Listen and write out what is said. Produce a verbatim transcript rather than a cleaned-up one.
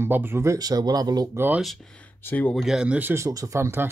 Bobs with it. So we'll have a look, guys, see what we're getting. This this looks a fantastic.